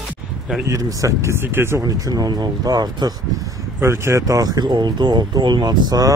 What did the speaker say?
Yəni 28-i gecə 12:00-da artıq ölkəyə daxil oldu, olmadısa.